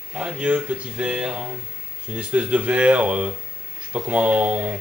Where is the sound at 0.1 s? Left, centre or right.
Right.